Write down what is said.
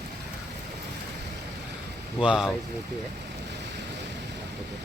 Wow. Size मोठी आहे. दाखवतो.